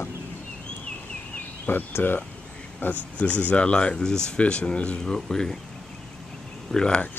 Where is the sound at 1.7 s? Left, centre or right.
Left.